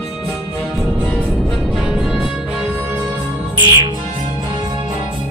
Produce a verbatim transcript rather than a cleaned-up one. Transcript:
(no speech)